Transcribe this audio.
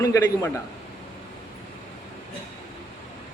கிடைக்க மாட்டான்.